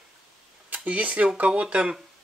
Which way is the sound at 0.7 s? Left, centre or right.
Right.